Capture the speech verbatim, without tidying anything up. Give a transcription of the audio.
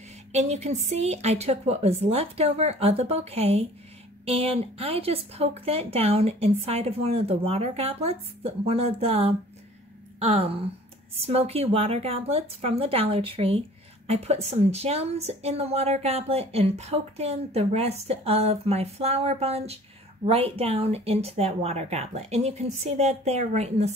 And you can see I took what was left over of the bouquet and I just poked that down inside of one of the water goblets, one of the um, smoky water goblets from the Dollar Tree. I put some gems in the water goblet and poked in the rest of my flower bunch right down into that water goblet. And you can see that there right in the